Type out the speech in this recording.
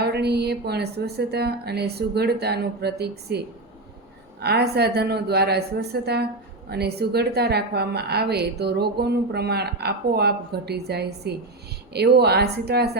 સાવરણી એ પણ સ્વચ્છતા અને સુઘડતાનું પ્રતીક છે. આ સાધનો દ્વારા સ્વચ્છતા અને સુઘડતા રાખવામાં આવે તો રોગોનું પ્રમાણ આપોઆપ ઘટી જાય છે. એવો આ શીતળા.